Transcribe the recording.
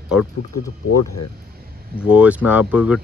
output के जो port है वो इसमें आप